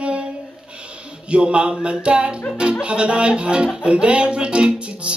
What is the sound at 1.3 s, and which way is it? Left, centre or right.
Music, right.